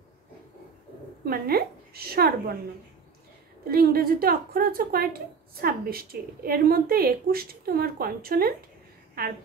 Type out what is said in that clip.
মানে স্বরবর্ণ। তাহলে ইংরেজিতে অক্ষর আছে কয়টি? 26টি। এর মধ্যে 21টি তোমার কনসোনেন্ট আর